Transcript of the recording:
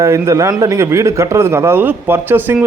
இந்த லேண்டில் நீங்கள் வீடு கட்டுறதுக்கு, அதாவது பர்ச்சேசிங்.